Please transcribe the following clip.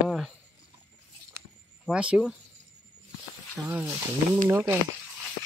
Quá sướng. Đó, thì nhúng nước đây.